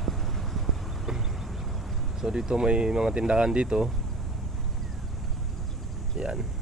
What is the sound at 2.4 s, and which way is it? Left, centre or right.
Speech, right.